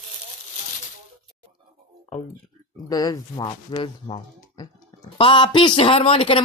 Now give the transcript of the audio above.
Pa piše harmonika, ne.